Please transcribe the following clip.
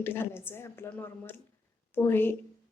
घालायचं आहे. आपला नॉर्मल पोहे.